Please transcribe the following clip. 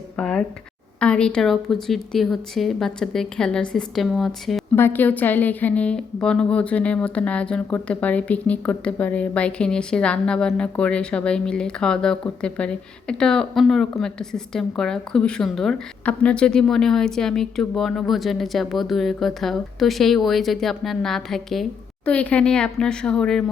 Park. আর এটার opposite দিয়ে হচ্ছে বাচ্চাদের খেলার সিস্টেমও আছে, বা কেউ চাইলে এখানে বনভোজনের মতন আয়োজন করতে পারে, পিকনিক করতে পারে, বা এখানে এসে রান্না বান্না করে সবাই মিলে খাওয়া দাওয়া করতে পারে। একটা অন্যরকম একটা সিস্টেম করা খুবই সুন্দর। আপনার যদি মনে হয় যে আমি একটু বনভোজনে যাব দূরে কোথাও, তো সেই ওয়ে যদি আপনার না থাকে, তো এখানে আপনার শহরের।